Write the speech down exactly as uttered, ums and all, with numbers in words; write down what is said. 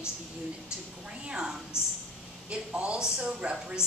The unit to grams, it also represents